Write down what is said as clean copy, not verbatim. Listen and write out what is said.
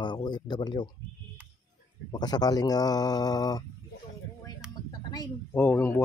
OFW. Baka sakaling Buhay ng magtatanim. Oh, yung buhay.